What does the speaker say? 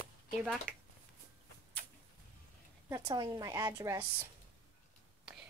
Beerback. Not telling you my address.